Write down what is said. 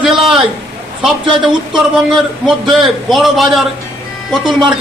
জেলায় সবচাইতে উত্তরবঙ্গের মধ্যে বড় বাজার কোতুল মার্কেট।